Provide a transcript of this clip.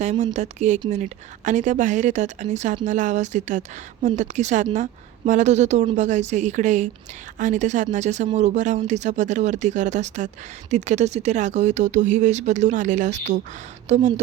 ताई म्हणतात की एक मिनिट, आणि त्या बाहेर येतात आणि साधनाला आवाज देतात. म्हणतात की साधना, मला तुझं तोंड बघायचं आहे, इकडे ये. आणि ते साधनाच्या समोर उभं राहून तिचा पदर वरती करत असतात. तितक्यातच तिथे राघव येतो, तोही वेश बदलून आलेला असतो. तो म्हणतो.